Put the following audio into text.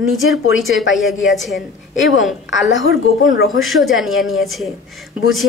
নিজের পরিচয় পাইয়া গিয়াছেন এবং আল্লাহর গোপন রহস্য জানিয়া নিয়েছে। বুঝিয়া।